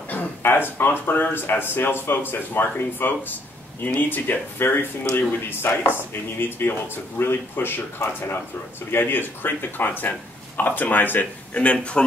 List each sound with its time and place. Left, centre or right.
0.4 s speech: left
11.5 s speech: left